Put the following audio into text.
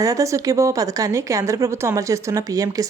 అన్నదాత సుఖీభవ పథకాన్ని కేంద్ర ప్రభుత్వం అమలు చేస్తున్న పీఎం కిసాన్.